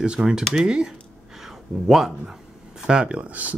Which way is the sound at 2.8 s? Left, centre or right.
Centre.